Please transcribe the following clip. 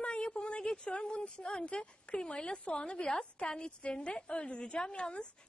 Hemen yapımına geçiyorum. Bunun için önce kıymayla soğanı biraz kendi içlerinde öldüreceğim. Yalnız